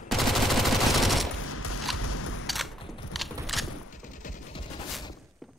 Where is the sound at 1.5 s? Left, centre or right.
Left.